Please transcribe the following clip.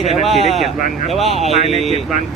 แต่ว่า ฉีดได้7 วันครับ แต่ว่าไอ้ ภายใน7 วัน